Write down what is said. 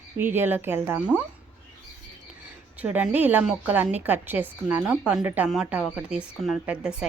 వీడియోలోకి వెళ్దాము. చూడండి, ఇలా ముక్కలు అన్నీ కట్ చేసుకున్నాను. పండు టమోటా ఒకటి తీసుకున్నాను పెద్ద సైజు.